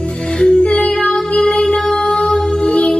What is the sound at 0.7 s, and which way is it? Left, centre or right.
Child singing, left.